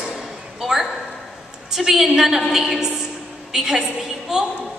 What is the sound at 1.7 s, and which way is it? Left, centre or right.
A woman's voice, centre.